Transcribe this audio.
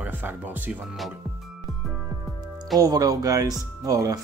Fireballs even more. Overall guys, Aura.